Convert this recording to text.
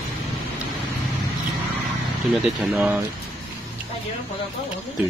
Tôi nhớ tết cho nó.